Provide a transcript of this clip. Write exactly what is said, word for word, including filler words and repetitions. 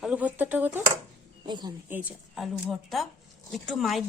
আলু ভর্তাটা কোথায়? এখানে, এই যে আলু ভর্তা। একটু মাইক।